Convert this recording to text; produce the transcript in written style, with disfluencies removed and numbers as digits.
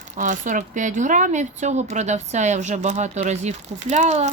45 грамів. Цього продавця я вже багато разів купляла.